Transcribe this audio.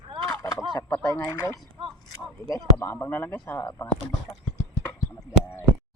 Papagsak pa tayo ngayon guys. Okay guys, abang-abang na lang guys sa pangatlong bagsak. Salamat guys.